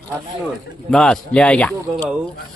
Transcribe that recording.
बस, ले आएगा. भाऊ.